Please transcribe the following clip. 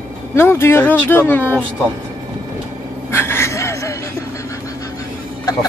Ne oldu, yoruldun mu? Ostend.